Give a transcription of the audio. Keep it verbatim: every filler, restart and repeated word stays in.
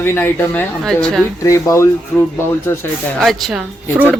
नवीन item आहे आमच्याकडे, tray bowl, fruit बाउलचा set आहे. अच्छा, फ्रूट.